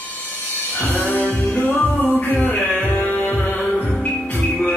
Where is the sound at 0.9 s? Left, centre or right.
Left.